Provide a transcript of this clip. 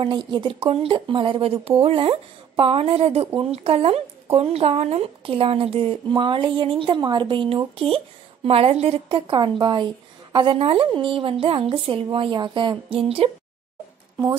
எதிர்கொண்டு மலர்வது போல பாணரது உண்கலம் கொண்கானம் கிளானது மாலையணிந்த மார்பை நோக்கி மலர்ந்திருக்க காண்பாய். அதனால நீ வந்து அங்கு செல்வாயாக என்று.